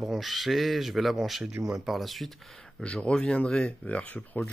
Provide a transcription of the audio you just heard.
Brancher, je vais la brancher du moins par la suite. Je reviendrai vers ce produit.